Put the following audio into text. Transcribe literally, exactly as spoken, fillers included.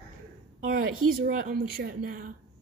Alright, he's right on the trap now.